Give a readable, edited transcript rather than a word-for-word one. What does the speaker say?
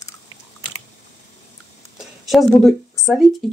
Сейчас буду солить и